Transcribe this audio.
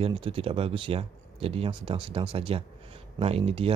Itu tidak bagus ya. Jadi yang sedang-sedang saja. Nah, ini dia.